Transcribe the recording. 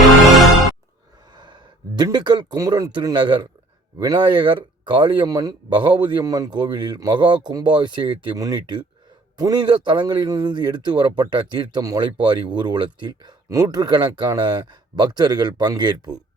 திண்டுக்கல் குமரன் திருநகர் விநாயகர் காளியம்மன் பகவதியம்மன் கோவிலில் மகா கும்பாபிஷேகத்தை முன்னிட்டு புனித தலங்களிலிருந்து எடுத்து வரப்பட்ட தீர்த்தம் முளைப்பாரி ஊர்வலத்தில் நூற்றுக்கணக்கான பக்தர்கள் பங்கேற்பு.